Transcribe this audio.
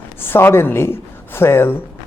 Suddenly fell.